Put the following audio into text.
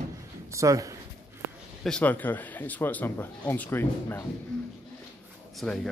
So this loco, its works number on screen now. So there you go.